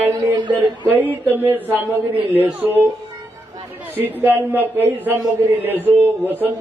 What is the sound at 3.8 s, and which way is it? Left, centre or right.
Speech, right.